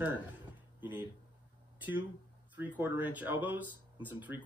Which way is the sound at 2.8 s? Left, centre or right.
Centre.